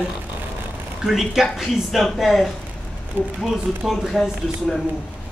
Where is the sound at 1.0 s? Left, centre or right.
Centre.